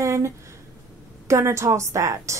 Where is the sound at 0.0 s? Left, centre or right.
Right.